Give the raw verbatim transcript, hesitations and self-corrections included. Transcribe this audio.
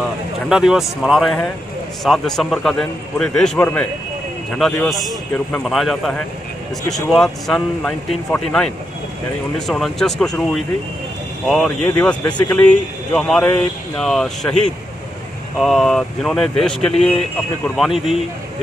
झंडा दिवस मना रहे हैं। सात दिसंबर का दिन पूरे देश भर में झंडा दिवस के रूप में मनाया जाता है। इसकी शुरुआत सन उन्नीस सौ उनचास यानी उन्नीस सौ उनचास को शुरू हुई थी और ये दिवस बेसिकली जो हमारे शहीद जिन्होंने देश के लिए अपनी कुर्बानी दी।